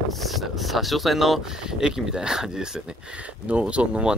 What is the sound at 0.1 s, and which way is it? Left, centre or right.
Speech, centre.